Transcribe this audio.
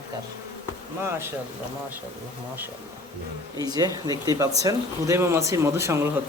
মাশাআল্লাহ মাশাআল্লাহ মাশাআল্লাহ। এই যে দেখতেই পাচ্ছেন খুদে মৌমাছির মধু সংগ্রহ।